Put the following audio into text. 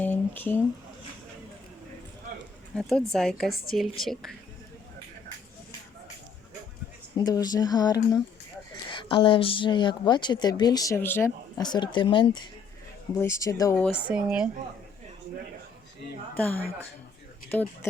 А тут зайка стільчик. Дуже гарно. Але вже, як бачите, більше вже асортимент ближче до осені. Так, тут.